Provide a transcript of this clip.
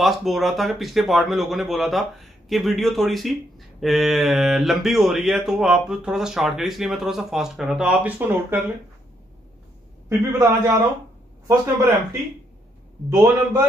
Fast बोल रहा था कि पिछले पार्ट में लोगों ने बोला था कि वीडियो थोड़ी सी लंबी हो रही है तो आप थोड़ा सा शॉर्ट करिए, इसलिए मैं थोड़ा सा फास्ट कर रहा था। आप इसको नोट कर लें। फिर भी बताना चाह रहा हूं, first number empty, 2 number।